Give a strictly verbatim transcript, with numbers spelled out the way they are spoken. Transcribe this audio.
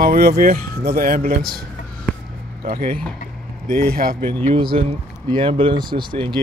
We over here, another ambulance. Okay, they have been using the ambulances to engage.